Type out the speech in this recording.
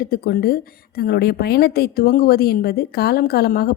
எடுத்துக்கொண்டு தங்களுடைய பயணத்தை துவங்குவது என்பது காலம் காலமாக.